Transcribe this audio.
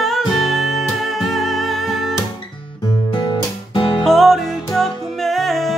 어릴 적 꿈에.